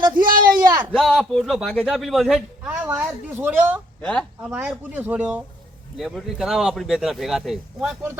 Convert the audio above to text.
નથી આવે યાર. જા, આ પોટલો ભાગે, જા પેલી બાજુ હેડ. આ વાયર તે છોડ્યો? હે? આ વાયર કોને છોડ્યો? લેબોરેટરી કરાવો આપણી બે ત્રણ ભેગા થઈ. ઓય કોણ?